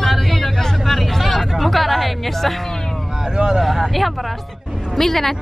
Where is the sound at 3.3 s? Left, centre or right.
Centre.